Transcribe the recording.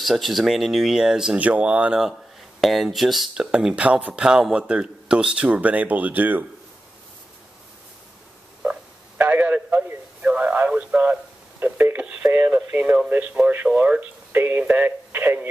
Such as Amanda Nunes and Joanna, and just, I mean, pound for pound, what those two have been able to do. I got to tell you, I was not the biggest fan of female mixed martial arts dating back 10